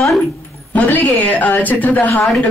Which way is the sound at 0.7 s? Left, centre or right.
Left.